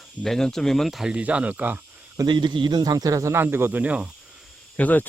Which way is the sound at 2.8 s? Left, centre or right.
Right.